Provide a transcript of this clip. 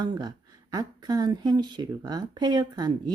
악한 행실과 패역한.